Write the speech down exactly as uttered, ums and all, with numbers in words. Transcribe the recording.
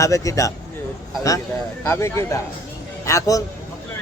খাবে কিটা? খাবে কেটা? এখন।